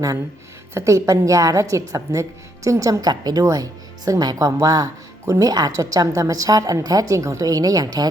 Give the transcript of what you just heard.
นั้น สติปัญญาและจิตสำนึกจึงจำกัดไปด้วย ซึ่งหมายความว่าคุณไม่อาจจดจำธรรมชาติอันแท้จริงของตัวเองได้อย่างแท้